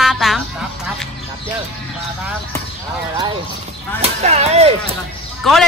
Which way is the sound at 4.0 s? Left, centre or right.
Centre.